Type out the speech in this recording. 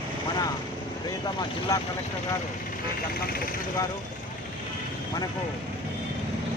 మన ప్రియతమ జిల్లా కలెక్టర్ గారు శ్రీ గంధం కృష్ణుడు గారు మనకు.